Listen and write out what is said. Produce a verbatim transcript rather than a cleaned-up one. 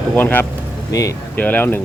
ทุกคนครับ นี่เจอแล้วหนึ่ง